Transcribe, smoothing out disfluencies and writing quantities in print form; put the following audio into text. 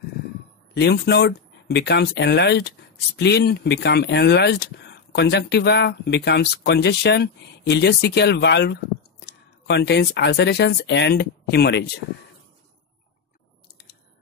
Lymph node becomes enlarged, spleen becomes enlarged, conjunctiva becomes congestion, ileocecal valve contains ulcerations and hemorrhage.